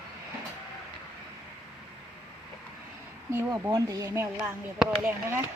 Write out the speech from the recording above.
นี่หัวบอนแต่ยายแมวล้างเรียบร้อยแล้วนะคะ